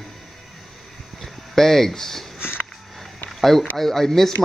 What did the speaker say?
Bags. I miss my.